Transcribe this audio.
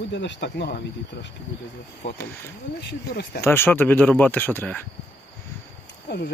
Буде лише так, нога відій трошки буде за фотонка, але ще й доросте. Та що тобі до роботи, що треба? Кажу, вже.